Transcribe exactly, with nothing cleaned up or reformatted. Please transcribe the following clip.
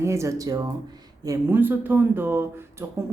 강해졌죠. 예, 문스톤도 조금.